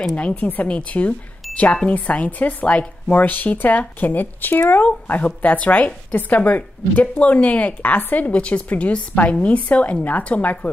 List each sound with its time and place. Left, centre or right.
0.4 s speech: left